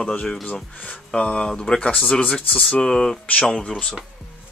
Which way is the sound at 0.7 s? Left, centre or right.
Left.